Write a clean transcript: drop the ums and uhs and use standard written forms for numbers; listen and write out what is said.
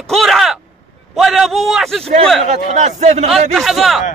Lqurɛa. Wa d abuwaḥ s useggas. Ɣa teḥḍa zzat-neɣ. Ɣa teḥḍa.